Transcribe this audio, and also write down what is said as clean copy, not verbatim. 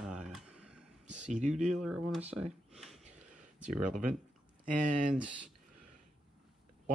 Sea-Doo dealer, I want to say. It's irrelevant. And